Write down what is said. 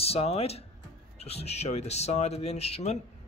Side, just to show you the side of the instrument.